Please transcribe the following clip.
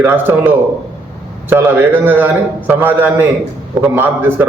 రాష్ట్రంలో చాలా వేగంగా కానీ సమాజాన్ని ఒక మార్పు తీసుకురా.